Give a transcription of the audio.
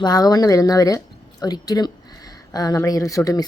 വാഗമണ്ണ് വരുന്നവർ ഒരിക്കലും നമ്മുടെ ഈ റിസോർട്ട് മിസ്.